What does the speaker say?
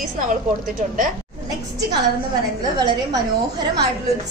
നമ്മൾ കൊടുത്തിട്ടുണ്ട്. Next colour എന്ന് പറയുന്നത് വളരെ മനോഹരമായിട്ടുള്ള ഒരു